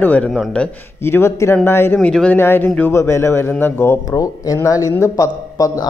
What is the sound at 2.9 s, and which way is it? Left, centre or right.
A man's voice, left.